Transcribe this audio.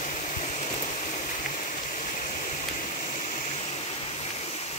(no speech)